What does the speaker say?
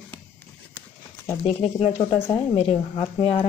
आप देख रहे हैं कितना छोटा सा है, मेरे हाथ में आ रहा है।